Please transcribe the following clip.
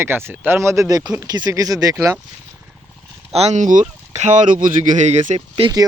আছে, তার মধ্যে দেখুন কিছু কিছু দেখলাম আঙ্গুর খাওয়ার উপযোগী হয়ে গেছে, পেকে।